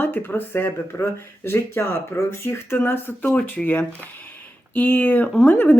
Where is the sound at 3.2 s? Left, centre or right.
Left.